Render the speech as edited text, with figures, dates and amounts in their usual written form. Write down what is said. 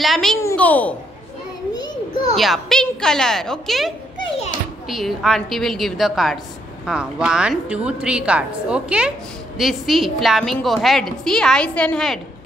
Flamingo. Flamingo. Yeah, pink color. Okay. Auntie will give the cards. 1, 2, 3 cards. Okay. This, see, flamingo head. See, eyes and head.